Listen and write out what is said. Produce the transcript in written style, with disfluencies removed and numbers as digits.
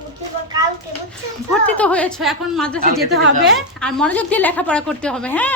কালকে বুঝছো? ভর্তি তো হয়েছে, এখন মাদ্রাসায় যেতে হবে আর মনোযোগ দিয়ে লেখাপড়া করতে হবে, হ্যাঁ।